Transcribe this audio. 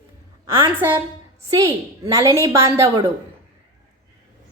Answer C Nalini Bandhavudu.